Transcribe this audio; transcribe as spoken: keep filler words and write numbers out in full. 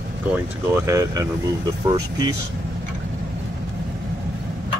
Going to go ahead and remove the first piece.